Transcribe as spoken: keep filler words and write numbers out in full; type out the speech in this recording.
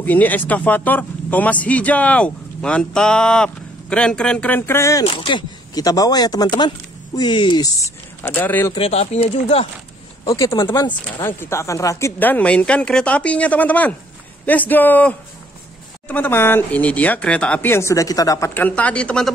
Ini ekskavator Thomas hijau. Mantap. Keren, keren, keren, keren. Oke, kita bawa ya teman-teman. Wis, ada rel kereta apinya juga. Oke teman-teman, sekarang kita akan rakit dan mainkan kereta apinya teman-teman. Let's go. Teman-teman, ini dia kereta api yang sudah kita dapatkan tadi teman-teman.